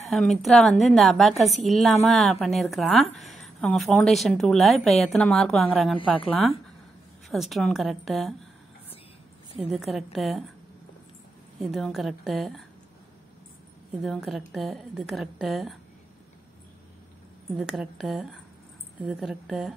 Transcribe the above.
மித்ரா வந்து இந்த அபாக்கஸ் இல்லாமல் பண்ணியிருக்கிறான். அவங்க ஃபவுண்டேஷன் 2ல் இப்போ எத்தனை மார்க் வாங்குறாங்கன்னு பார்க்கலாம். First one correct, இது கரெக்டு, இதுவும் கரெக்டு, இதுவும் கரெக்டு, இது கரெக்டு, இது கரெக்டு, இது கரெக்டு.